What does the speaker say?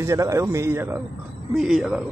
Pasensya na kayo, umiiyak ako. Umiiyak ako.